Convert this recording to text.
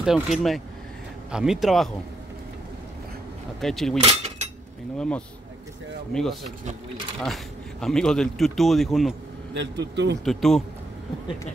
Tengo que irme a mi trabajo. Acá hay Chilhuillo. Ahí nos vemos. Amigos. Amigos del tutú, dijo uno. Del tutú. El tutú.